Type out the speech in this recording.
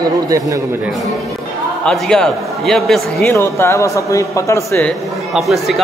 जरूर देखने को मिलेगा। अजगर यह विषहीन होता है, बस अपनी पकड़ से अपने शिकार।